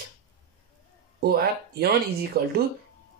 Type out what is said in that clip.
OR N is equal to।